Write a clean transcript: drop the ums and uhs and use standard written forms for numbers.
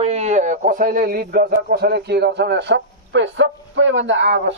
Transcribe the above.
कसैले लिड गर्छ, कसैले के गर्छ भनेर सबैभन्दा।